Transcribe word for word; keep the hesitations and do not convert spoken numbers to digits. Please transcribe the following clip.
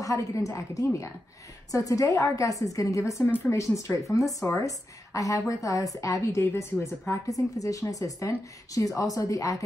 How to get into academia. So today our guest is gonna give us some information straight from the source. I have with us Abby Davis, who is a practicing physician assistant. She is also the academic